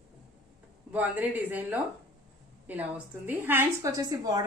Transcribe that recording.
Bandhani design లో ఇలా వస్తుంది. హ్యాండ్స్ కి వచ్చేసి బార్డర్.